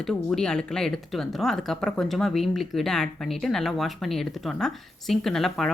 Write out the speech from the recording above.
ஊறி அழுக்கெல்லாம் எடுத்துகிட்டு வந்துடும். அதுக்கப்புறம் கொஞ்சமாக வீம் லிக்விடும் ஆட் பண்ணிவிட்டு நல்லா வாஷ் பண்ணி எடுத்துட்டோம்னா சிங்க் நல்லா பள.